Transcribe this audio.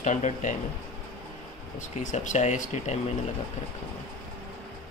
Standard time है, उसके हिसाब से IST time मैंने लगा कर रखा हुआ है।